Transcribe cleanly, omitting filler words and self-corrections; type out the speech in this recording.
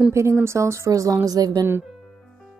Been painting themselves for as long as they've been.